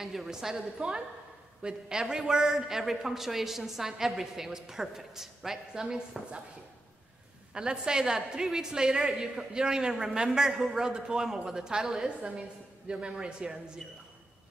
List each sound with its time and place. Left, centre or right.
0.0 s a man's voice: centre
7.5 s a man's voice: centre
13.8 s a man's voice: centre